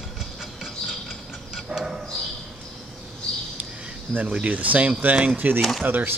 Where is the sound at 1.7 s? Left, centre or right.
Centre.